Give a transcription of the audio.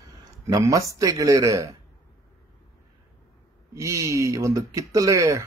ನಮಸ್ತೆ ಗೆಳೆಯರೆ, ಈ ಒಂದು ಕಿತ್ತಲೆ.